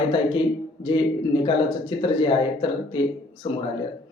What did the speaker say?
माहीत आहे की जे निकालाचं चित्र जे आहे तर ते समोर आले आहे.